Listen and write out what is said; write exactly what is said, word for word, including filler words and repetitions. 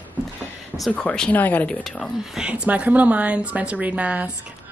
So of course, you know I gotta do it to him. It's my Criminal Minds Spencer Reid mask.